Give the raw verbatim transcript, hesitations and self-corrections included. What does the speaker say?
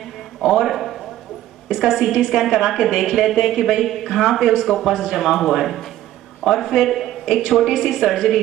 और इसका CT scan करा के देख लेते हैं कि भाई कहाँ पे उसको पस जमा हुआ है, और फिर एक छोटी सी सर्जरी।